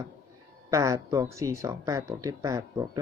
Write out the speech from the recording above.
8 บวก 4 2 8 บวกด้วย 8 บวกด้วย